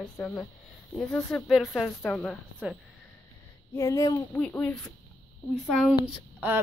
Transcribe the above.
Down there. And there's also a bit of feathers down there. So yeah, and then we found.